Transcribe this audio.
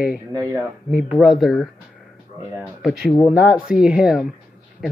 No, you don't. Me brother. You don't. But you will not see him.